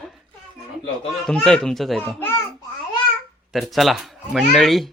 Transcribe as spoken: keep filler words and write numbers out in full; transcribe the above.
तुमचा आहे, तुमचाच आहे तो. तर चला मंडळी.